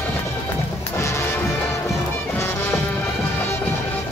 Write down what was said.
(no speech)